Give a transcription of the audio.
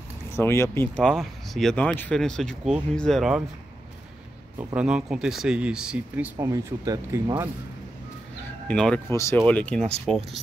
Então ia pintar, ia dar uma diferença de cor miserável. Então, para não acontecer isso, e principalmente o teto queimado, e na hora que você olha aqui nas portas